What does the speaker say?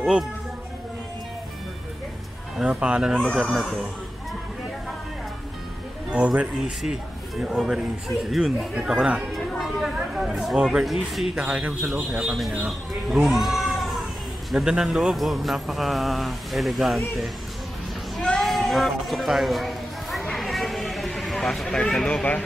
Loob. Ano ang pangalan ng lugar na to? Over Easy. Yung Over Easy. Yun, kita ko na. Over Easy. Kakain kami sa loob. Kaya kami ano, room. Ganda ng loob, oh. Napaka-elegante. Papasok tayo. Papasok tayo sa loob, ha.